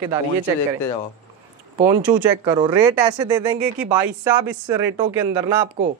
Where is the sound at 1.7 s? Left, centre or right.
Centre.